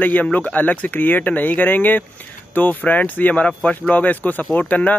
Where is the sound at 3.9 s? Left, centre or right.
Left.